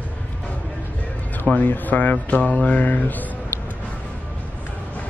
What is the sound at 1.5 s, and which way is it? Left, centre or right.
Speech, left.